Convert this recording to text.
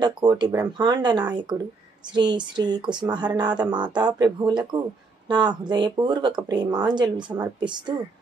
కోటి బ్రహ్మాండ నాయకుడు శ్రీ శ్రీ కుసుమహరనాథ మాతా ప్రభువులకు నా హృదయపూర్వక ప్రేమాంజలు సమర్పిస్తూ.